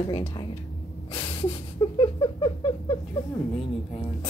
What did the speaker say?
Hungry and tired. You're a meanie pants.